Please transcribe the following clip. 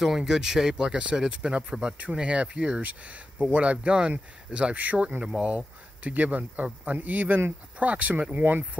Still in good shape. Like I said, it's been up for about 2.5 years. But what I've done is I've shortened them all to give an even approximate 1 foot.